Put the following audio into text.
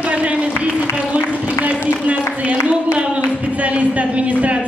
Уважаемые зрители, позвольте пригласить на сцену главного специалиста администрации.